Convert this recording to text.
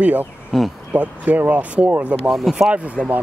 Rio, but there are 4 of them on the 5 of them on.